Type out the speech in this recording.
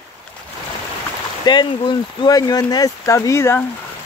Tengo un sueño en esta vida.